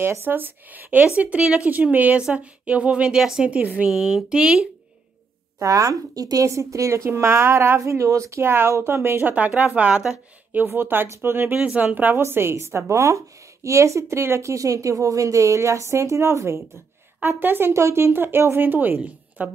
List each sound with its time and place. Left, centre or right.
0.0 s a woman's voice: right; by 3.4 s centre
3.4 s speech: centre
3.9 s a woman's voice: centre
5.6 s speech: right
9.6 s speech: centre
10.5 s a woman's voice: right
17.4 s a woman's voice: right